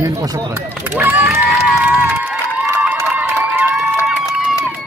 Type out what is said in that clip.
وشكرا.